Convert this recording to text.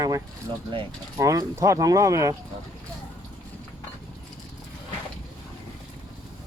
ไหม รอบแรกครับ อ๋อ ทอดสองรอบเลยเหรอ ครับ